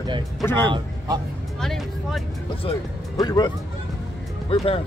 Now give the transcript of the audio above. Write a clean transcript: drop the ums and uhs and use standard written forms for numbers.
What's your name? My name is Fadi. Let's see. Who are you with? Where are your parents?